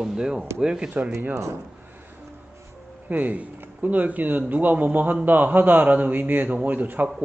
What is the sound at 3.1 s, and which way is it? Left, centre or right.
A man's voice, right.